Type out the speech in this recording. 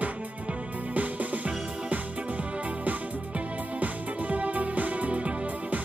(no speech)